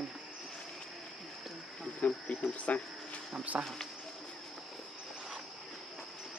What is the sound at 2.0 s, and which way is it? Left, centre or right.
Speech, left.